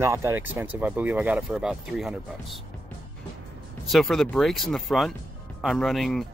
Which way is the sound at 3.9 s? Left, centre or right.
Centre.